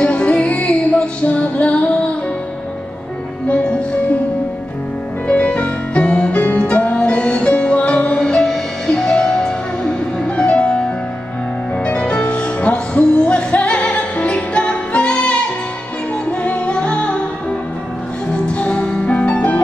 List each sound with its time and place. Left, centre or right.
0.0 s music: left
3.4 s music: left
5.3 s music: left
8.2 s music: centre; by 19.6 s left